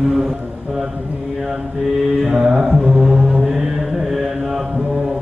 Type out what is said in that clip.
Supatiyanti. Sādhu. Sīlena